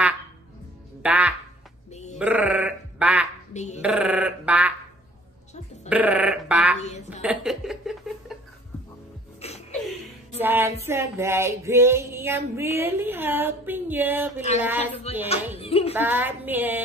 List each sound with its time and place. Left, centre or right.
1.0 s music: centre
1.9 s sheep: left
2.1 s sheep: centre
3.5 s music: left
3.8 s a sound: centre
5.9 s a sound: centre
6.8 s music: left
7.2 s chuckle: centre
9.4 s chuckle: left
10.4 s female singing: centre
15.1 s music: left
15.9 s female singing: centre